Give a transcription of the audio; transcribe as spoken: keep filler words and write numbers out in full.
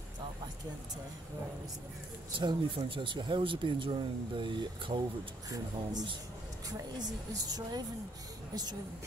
Go back into where I was living. Tell me, Francesca, how has it been during the COVID being homeless? It's crazy. It's driving, it's driving.